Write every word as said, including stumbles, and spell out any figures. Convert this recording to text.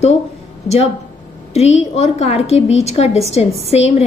तो जब ट्री और कार के बीच का डिस्टेंस सेम।